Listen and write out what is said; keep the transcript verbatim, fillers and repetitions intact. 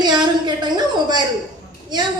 யாருன்னு கேட்டாங்கன்னா மொபைல். ஏன்?